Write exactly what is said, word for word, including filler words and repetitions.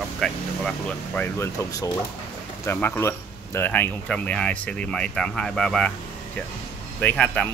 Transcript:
Góc cạnh cho các bác luôn, quay luôn thông số ra mắt luôn. Đời hai không một hai, series máy tám hai ba ba vê ích hát tám.